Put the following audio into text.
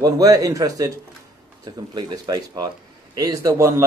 One we're interested to complete this base part is the one.